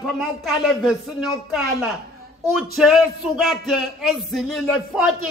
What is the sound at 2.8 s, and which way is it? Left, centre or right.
Speech, centre.